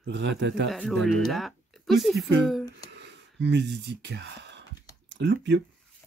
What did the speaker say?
Ratata, Lola, Poussifeu. Méditica. Loupio.